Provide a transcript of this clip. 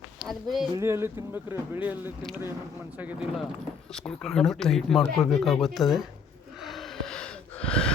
ಬಿಳಿಯಲ್ಲಿ ತಿನ್ಬೇಕ್ರಿ. ಬಿಳಿಯಲ್ಲಿ ತಿಂದ್ರೆ ಏನು ಮನ್ಸಾಗಿದ್ದಿಲ್ಲ. ಸ್ಕ್ರೂಗಳನ್ನು ಟೈಟ್ ಮಾಡ್ಕೊಳ್ಬೇಕಾಗುತ್ತದೆ.